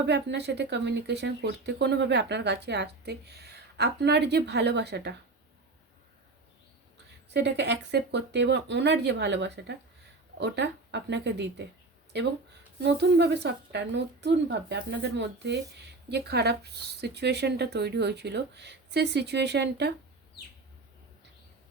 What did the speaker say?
আপনার সাথে কমিউনিকেশন করতে, কোনোভাবে আপনার কাছে আসতে, আপনার যে ভালোবাসাটা সেটাকে অ্যাকসেপ্ট করতে এবং ওনার যে ভালোবাসাটা ওটা আপনাকে দিতে এবং নতুনভাবে সবটা নতুনভাবে আপনাদের মধ্যে যে খারাপ সিচুয়েশানটা তৈরি হয়েছিল সেই সিচুয়েশানটা।